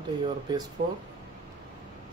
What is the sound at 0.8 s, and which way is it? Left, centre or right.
Speech, right.